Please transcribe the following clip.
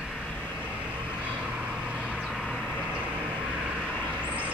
(no speech)